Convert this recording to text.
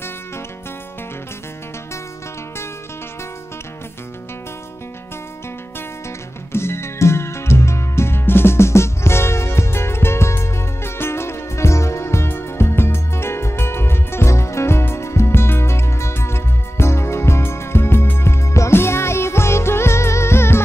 Doom yaay moytul.